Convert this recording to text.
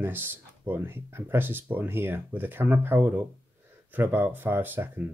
This button and press this button here with the camera powered up for about 5 seconds.